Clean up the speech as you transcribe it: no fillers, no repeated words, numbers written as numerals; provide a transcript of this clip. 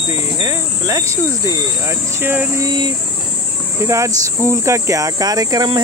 Day है, black shoes day. अच्छा जी, फिर आज स्कूल का क्या कार्यक्रम है?